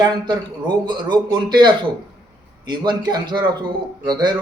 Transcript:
त्यानंतर रोग कोणतेही असो, इवन कॅन्सर असो, हृदयरोग.